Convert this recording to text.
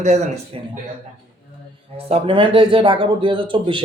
দেওয়া জানিস। সাপ্লিমেন্ট এই যে ঢাকা বোর্ড 2024।